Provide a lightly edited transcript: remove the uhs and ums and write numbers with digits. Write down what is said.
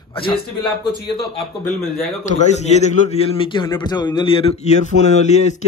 अच्छा। GST bill आपको चाहिए तो आपको बिल मिल जाएगा। तो गाइस ये देख लो, रियलमी की 100% ओरिजिनल ईयरफोन आने वाली है। इसके।